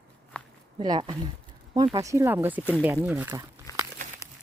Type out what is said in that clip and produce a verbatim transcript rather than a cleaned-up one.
นี่แหละ ม่อนผักชีลอมก็สิเป็นแบบนี้แหละจ้ะ